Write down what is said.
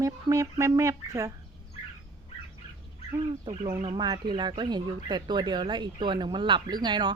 แมบแมบแมบแมบเชียว ตกลงเนาะมาทีไรก็เห็นอยู่แต่ตัวเดียวแล้วอีกตัวหนึ่งมันหลับหรือไงเนาะ